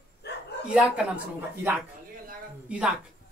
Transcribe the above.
Iraq का नाम सुना होगा, इराक, इराक।